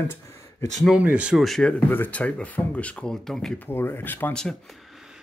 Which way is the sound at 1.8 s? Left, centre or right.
Left.